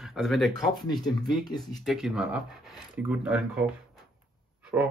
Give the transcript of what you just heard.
Also wenn der Kopf nicht im Weg ist, ich decke ihn mal ab, den guten alten Kopf. So.